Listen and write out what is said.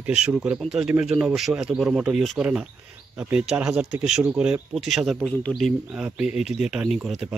থেকে শুরু করে 50 ডিমের জন্য অবশ্য এত বড় মোটর ইউজ করে না, আপনি 4000 থেকে শুরু করে 25,000 পর্যন্ত ডিম আপনি এইটি দিয়ে টার্নিং করাতে পারবেন।